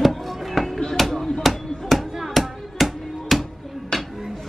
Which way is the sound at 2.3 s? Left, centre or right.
Centre.